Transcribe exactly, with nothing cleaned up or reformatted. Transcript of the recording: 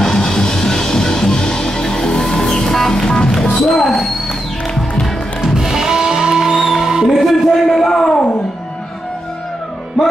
That's right. And it didn't take me long.